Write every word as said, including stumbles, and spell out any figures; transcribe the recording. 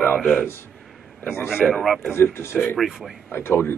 Valdez, as he And we're going to interrupt said it, as if to say, just briefly. I told you.